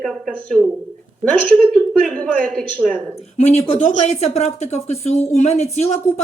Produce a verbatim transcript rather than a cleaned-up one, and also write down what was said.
В К С У. Нащо ви тут перебуваєте членом? Мені подобається практика в К С У. У мене ціла купа.